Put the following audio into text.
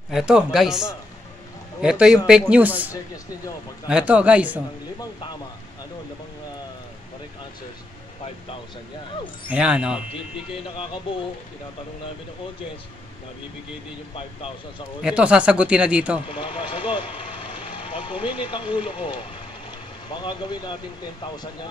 Eto, guys. Ito yung fake news. Seconds ninyo. Pag Eto, guys. Oh. Ng limang tama, ano, limang correct answers, 5,000 yan. Ayan, oh. Pag hindi kayo nakakabuo, tinatanong namin ng audience, nabibigay din yung 5,000 sa audience. Ito, sasagutin na dito. Tumama sagot. Pag uminit ang ulo ko, baka gawin natin 10,000 yan.